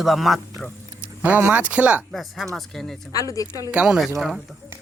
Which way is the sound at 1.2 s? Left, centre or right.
Right.